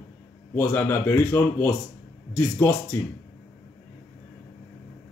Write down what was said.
Was an aberration, was disgusting.